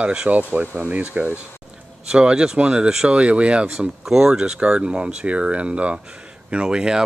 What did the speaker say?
Of shelf life on these guys. So I just wanted to show you, we have some gorgeous garden mums here, and you know, we have